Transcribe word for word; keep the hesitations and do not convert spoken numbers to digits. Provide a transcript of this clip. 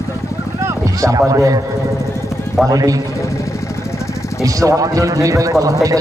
Champa Baledi. It's one zero lead by Kolhan.